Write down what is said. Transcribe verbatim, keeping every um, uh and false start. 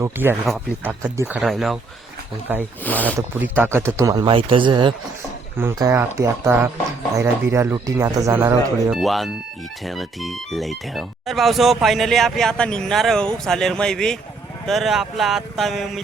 लोटी राहिलो, आपली ताकद देखा राहिलो. मग काय, मला तर पुरी ताकद तर तुम्हाला माहीतच आहे. मग काय, आपली आता ऐरा बिरा लोटीने आता जाणार आहोत थोडे. One eternity later. तर भाऊसो, फायनली आपली आता निघणार आहो सालेर मै बी. तर आपला आता.